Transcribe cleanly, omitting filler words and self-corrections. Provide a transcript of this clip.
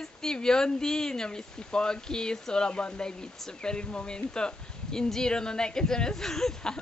Questi biondi ne ho visti pochi, solo a Bondi Beach per il momento. In giro non è che ce ne sono tanti.